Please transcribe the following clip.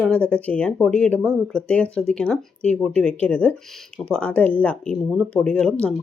ഇതൊക്കെ ചെയ്യാൻ. പൊടിയിടുമ്പോൾ നമ്മൾ പ്രത്യേകം ശ്രദ്ധിക്കണം, തീ കൂട്ടി വെക്കരുത്. അപ്പോൾ അതെല്ലാം ഈ മൂന്ന് പൊടികളും നമുക്ക്.